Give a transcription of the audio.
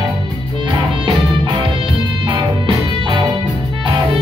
(no speech)